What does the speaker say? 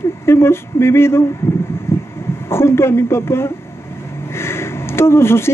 Hemos vivido junto a mi papá, todos sus